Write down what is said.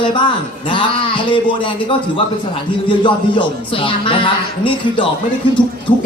อะไรบ้างนะครับ ใช่ ทะเลบัวแดงนี่ก็ถือว่าเป็นสถานที่ท่องเที่ยวยอดนิยม สวยงามมาก นะครับนี่คือดอกไม่ได้ขึ้นทุก